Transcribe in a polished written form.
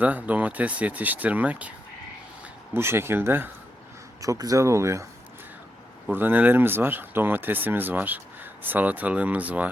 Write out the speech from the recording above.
Domates yetiştirmek bu şekilde çok güzel oluyor. Burada nelerimiz var? Domatesimiz var, salatalığımız var.